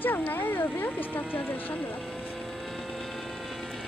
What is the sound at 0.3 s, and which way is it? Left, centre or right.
Cat, left.